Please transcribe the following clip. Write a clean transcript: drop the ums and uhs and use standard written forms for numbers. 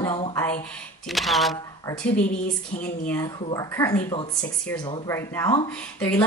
Know I do have our two babies, King and Mia, who are currently both 6 years old right now. They're 11.